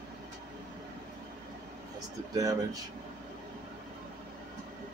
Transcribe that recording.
That's the damage.